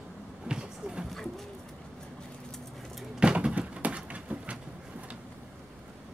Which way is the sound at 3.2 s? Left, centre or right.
Centre.